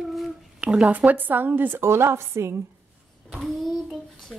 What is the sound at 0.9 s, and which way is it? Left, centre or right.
A woman's voice, right.